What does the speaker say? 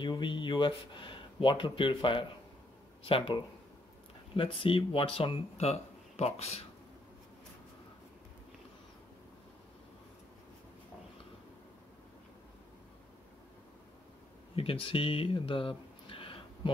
UVUF water purifier sample. Let's see what's on the box. You can see the